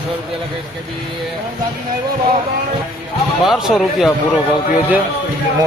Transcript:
1200 રૂપિયા પૂરો ભાવ થયો છે.